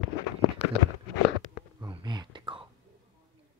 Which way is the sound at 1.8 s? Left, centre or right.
Centre.